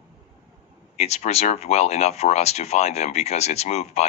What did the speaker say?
It's preserved well enough for us to find them because it's moved by